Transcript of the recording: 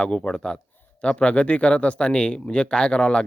लागू पडतात. तर प्रगती करत असताना म्हणजे काय करावं लागेल?